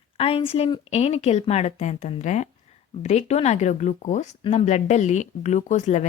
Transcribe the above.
ಆ ಇನ್ಸುಲಿನ್ ಏನಕ್ಕೆ ಹೆಲ್ಪ್ ಮಾಡುತ್ತೆ ಅಂತಂದರೆ, ಬ್ರೇಕ್ ಡೌನ್ ಆಗಿರೋ ಗ್ಲೂಕೋಸ್ ನಮ್ಮ ಬ್ಲಡ್ಡಲ್ಲಿ ಗ್ಲೂಕೋಸ್ ಲೆವೆಲ್.